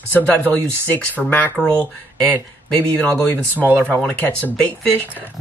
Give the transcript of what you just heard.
Sometimes I'll use 6 for mackerel, and maybe even I'll go even smaller if I want to catch some bait fish.